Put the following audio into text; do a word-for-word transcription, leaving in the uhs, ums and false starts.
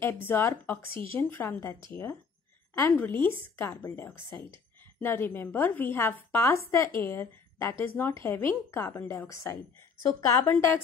Absorb oxygen from that air and release carbon dioxide. Now remember, we have passed the air that is not having carbon dioxide. So carbon dioxide